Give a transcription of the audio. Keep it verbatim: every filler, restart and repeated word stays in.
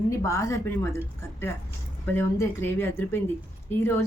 అన్నీ బాగా సరిపోయినాయి మధు, కరెక్ట్గా భలే ఉంది గ్రేవీ, అదిరిపోయింది. ఈరోజు.